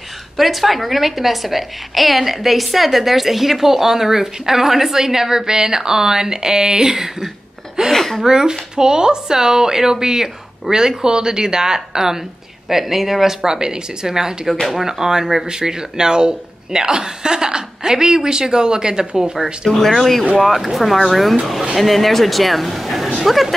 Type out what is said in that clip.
But it's fine, we're gonna make the best of it. And they said that there's a heated pool on the roof. I've honestly never been on a roof pool, so it'll be really cool to do that. But neither of us brought bathing suits, so we might have to go get one on River Street. No, no. Maybe we should go look at the pool first. We literally walk from our room and then there's a gym. Look at